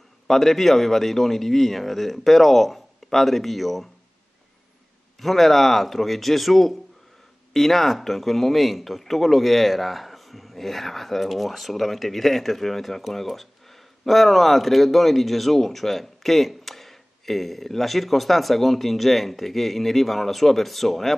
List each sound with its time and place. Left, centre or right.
0.3 s a man's voice: centre
5.2 s a man's voice: centre